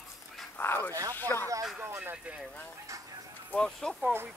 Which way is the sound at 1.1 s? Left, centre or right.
Left.